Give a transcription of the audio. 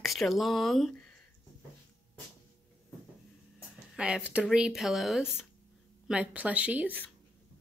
Extra long. I have 3 pillows, my plushies.